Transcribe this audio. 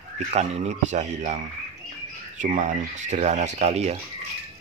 Ikan ini bisa hilang. Cuman sederhana sekali ya.